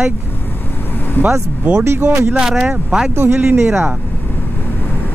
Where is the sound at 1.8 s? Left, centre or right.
Right.